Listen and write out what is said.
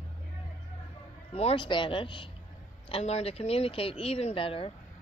more Spanish and learn to communicate even better.